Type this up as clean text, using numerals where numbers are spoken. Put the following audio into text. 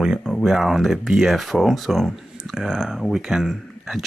We are on the VFO, so we can adjust.